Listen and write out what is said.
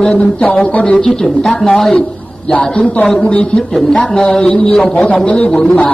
Lê Minh Châu có đi thuyết trình các nơi, và chúng tôi cũng đi thuyết trình các nơi, như ông phổ thông giáo lý quận mà.